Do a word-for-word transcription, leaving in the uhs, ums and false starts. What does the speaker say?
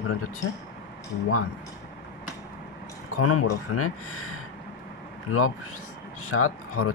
Difference হচ্ছে one. খ নম্বর অপশনে লব সাত, হর।